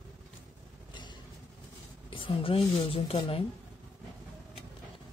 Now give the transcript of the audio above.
If I'm drawing the horizontal line,